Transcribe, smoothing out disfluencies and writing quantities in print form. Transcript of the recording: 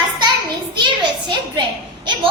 রাস্তার নিচ দিয়ে রয়েছে ড্রেন এবং।